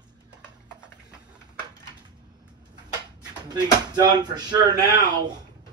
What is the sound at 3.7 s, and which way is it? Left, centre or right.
Speech, centre.